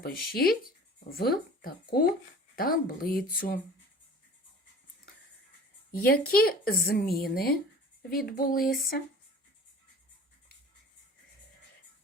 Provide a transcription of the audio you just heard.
Пишіть в таку таблицю. Які зміни відбулися?